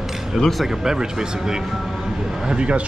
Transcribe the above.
It looks like a beverage basically. Have you guys